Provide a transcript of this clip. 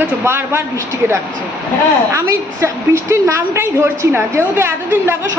বারবার বৃষ্টিকে ডাকছে। আমি বৃষ্টির নামটাই ধরছি না, যেহেতু এতদিন দেখো।